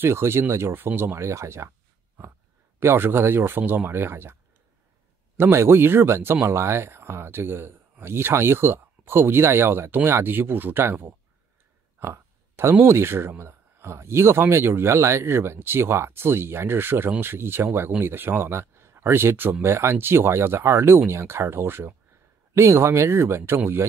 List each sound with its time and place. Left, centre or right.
0.0 s speech: right
2.8 s speech: right
5.4 s speech: right